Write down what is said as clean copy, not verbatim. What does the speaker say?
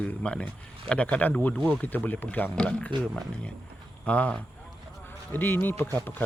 Maknanya. Kadang-kadang dua-dua kita boleh pegang belaka maknanya. Ha. Jadi ini perkara-perkara.